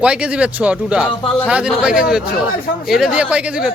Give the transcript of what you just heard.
কয় কেজি বেচছো টুটাল? সারাদিন কয় কেজি বেচছো? এটা দিয়ে কয় কেজি?